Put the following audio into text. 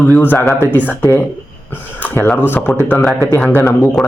Views ಆಗತೈತಿ ಸತ್ತೆ. ಎಲ್ಲರದು support ಇತ್ತಂದ್ರೆ ಆಕತಿ. ಹಂಗೆ ನಮಗೂ ಕೂಡ.